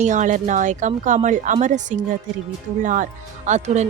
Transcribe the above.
ஆணையாளர் நாயகம் கமல் அமரசிங்க தெரிவித்துள்ளார். அத்துடன்